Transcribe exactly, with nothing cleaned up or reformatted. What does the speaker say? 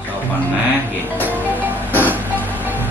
Sapa neh iki?